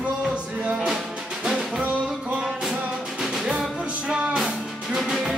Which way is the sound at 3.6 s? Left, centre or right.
Centre.